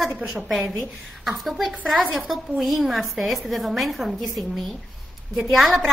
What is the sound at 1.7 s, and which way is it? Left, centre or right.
Speech, right.